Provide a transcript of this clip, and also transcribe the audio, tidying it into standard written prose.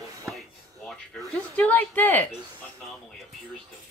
Just do like this. This anomaly appears to.